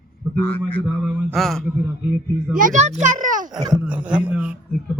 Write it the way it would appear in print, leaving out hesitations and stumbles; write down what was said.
प्रति ओव्हर मागे 10 धावांची गती राखली आहे, 30 धावा. याच्यात कर. आणखीन एक.